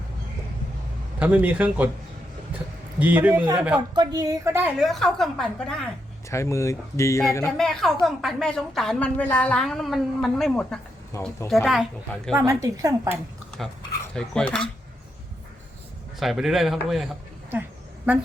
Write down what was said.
ถ้าไม่มีเครื่องกด ยีด้วยมือได้ไหมครับ กดก็ยีก็ได้หรือเข้าเครื่องปั่นก็ได้ ใช้มือยีเลยก็นะ แต่แม่เข้าเครื่องปั่นแม่สงสารมันเวลาล้างมันไม่หมดนะ อ๋อต้อง จะได้ ต้องผ่านเครื่อง ว่ามันติดเครื่องปั่น ครับ ใช้กล้วย นะคะ ใส่ไปเรื่อยๆนะครับด้วยนะครับ มัน